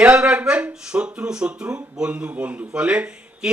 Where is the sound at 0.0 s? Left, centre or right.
Centre.